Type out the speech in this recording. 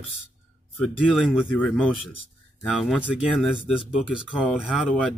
For dealing with your emotions. Now, once again, this book is called How Do I